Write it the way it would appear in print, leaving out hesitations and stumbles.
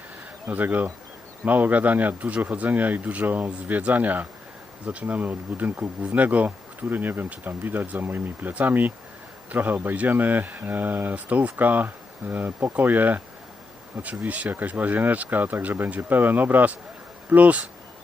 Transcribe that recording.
Dlatego mało gadania, dużo chodzenia i dużo zwiedzania. Zaczynamy od budynku głównego, który nie wiem, czy tam widać za moimi plecami. Trochę obejdziemy, stołówka, pokoje, oczywiście jakaś łazieneczka, także będzie pełen obraz. Plus